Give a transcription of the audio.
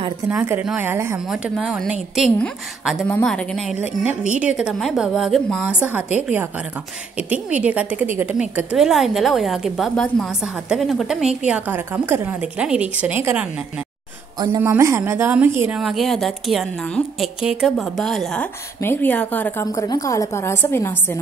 ප්‍රාර්ථනා කරනවා ඔයාලා හැමෝටම. ඔන්න ඉතින් අද මම අරගෙන ඇවිල්ලා ඉන්න වීඩියෝ එක තමයි බබාගේ මාස 7 ක්‍රියාකාරකම්. ඉතින් වීඩියෝ එකත් එක්ක දිගටම එකතු වෙලා ඉඳලා ඔයාගේ බබත් මාස 7 වෙනකොට මේ ක්‍රියාකාරකම් කරනවද කියලා නිරීක්ෂණය කරන්න. ඔන්න මම හැමදාම කියනවා වගේ අදත් කියන්නම්, එක එක බබාලා මේ ක්‍රියාකාරකම් කරන කාල පරාස වෙනස් වෙනවා.